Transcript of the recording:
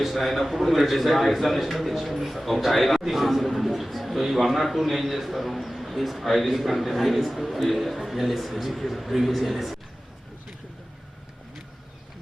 అయినప్పుడు మీరు డిసైడ్ చేస్తారు. Okay, high so ఈ 102 ఏం చేస్తారు? హై రిస్క్ అంటే? High risk LSC, previous LSC.